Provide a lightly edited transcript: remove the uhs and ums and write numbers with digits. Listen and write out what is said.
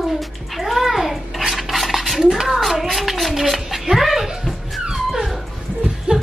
No.